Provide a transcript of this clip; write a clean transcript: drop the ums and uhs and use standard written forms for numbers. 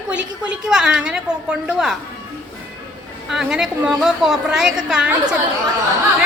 കുലുക്കി കുലുക്കി വാ. അങ്ങനെ കൊണ്ടുപോവാ. അങ്ങനെ മുഖം കോപ്രായൊക്കെ കാണിച്ചത്.